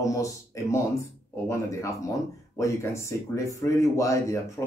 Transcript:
Almost a month or 1.5 months, where you can circulate freely while they are